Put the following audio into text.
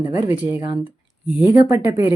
விஜயகாந்த். ஏகப்பட்ட பேருக்கு.